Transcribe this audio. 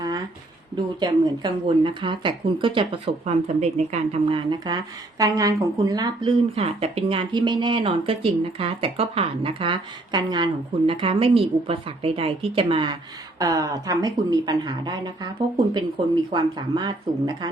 ดูจะเหมือนกังวลนะคะ แต่คุณก็จะประสบความสำเร็จในการทำงานนะคะ การงานของคุณราบรื่นค่ะ แต่เป็นงานที่ไม่แน่นอนก็จริงนะคะ แต่ก็ผ่านนะคะ การงานของคุณนะคะ ไม่มีอุปสรรคใด ๆ ที่จะมา ทำให้คุณมีปัญหาได้นะคะ เพราะคุณเป็นคนมีความสามารถสูงนะคะ